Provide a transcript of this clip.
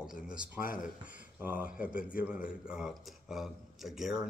In this planet have been given a guarantee.